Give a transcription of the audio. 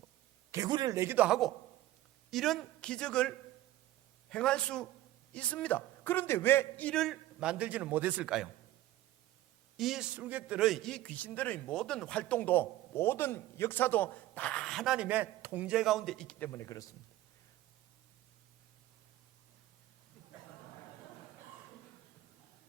개구리를 내기도 하고 이런 기적을 행할 수 있습니다. 그런데 왜 이를 만들지는 못했을까요? 이 술객들의, 이 귀신들의 모든 활동도 모든 역사도 다 하나님의 통제 가운데 있기 때문에 그렇습니다.